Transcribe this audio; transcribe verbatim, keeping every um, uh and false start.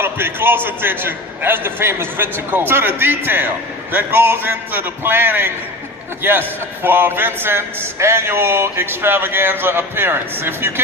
To pay close attention. That's the famous Vincent Cole. To the detail that goes into the planning. Yes. For Vincent's annual extravaganza appearance. If you